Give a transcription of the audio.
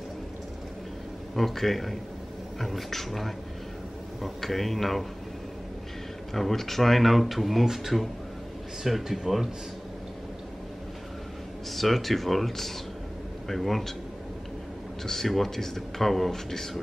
Okay, I will try. Okay, now I will try now to move to 30 volts. 30 volts. I want to see what is the power of this.